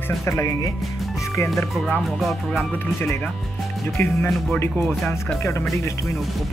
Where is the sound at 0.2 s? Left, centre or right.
Left.